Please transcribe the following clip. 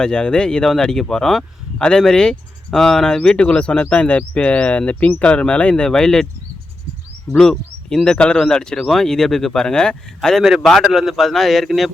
ஆகுது. இதை வந்து அடிக்க போகிறோம். அதேமாதிரி நான் வீட்டுக்குள்ளே சொன்னது தான் இந்த பிங்க் கலர் மேலே இந்த வைலட் ப்ளூ இந்த கலர் வந்து அடிச்சிருக்கோம். இது எப்படி இருக்குது பாருங்கள். அதேமாதிரி பார்டரில் வந்து பார்த்தீங்கன்னா ஏற்கனவே.